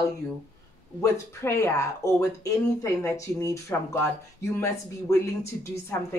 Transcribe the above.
You, with prayer or with anything that you need from God, you must be willing to do something.